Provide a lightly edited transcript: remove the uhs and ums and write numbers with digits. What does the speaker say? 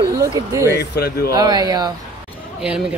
Look at this. We ain't finna do all that. All right, y'all. Yeah, let me go.